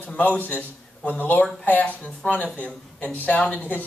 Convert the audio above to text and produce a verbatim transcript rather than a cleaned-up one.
To Moses when the Lord passed in front of him and sounded his